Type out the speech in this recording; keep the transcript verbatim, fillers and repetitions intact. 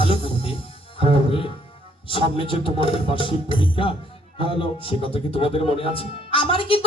Hello গুরুদেব। তবে সামনে যে তোমাদের বার্ষিক পরীক্ষা, হ্যালো, সে কথা কি তোমাদের মনে আছে? আমার কিন্তু।